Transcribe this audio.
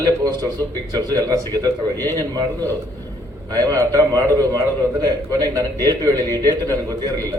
ಅಲ್ಲೇ posters, pictures ಎಲ್ಲ ಸಿಗುತ್ತೆ, ತಗೋ. ಏನೇನು ಮಾಡಿದ್ರು ಆಯಮ್ಮ ಹಠ ಮಾಡಿದ್ರು ಮಾಡಿದ್ರು ಅಂದರೆ ಕೊನೆಗೆ ನನಗೆ ಡೇಟು ಹೇಳಿಲ್ಲ. ಈ ಡೇಟ್ ನನಗೆ ಗೊತ್ತಿರಲಿಲ್ಲ.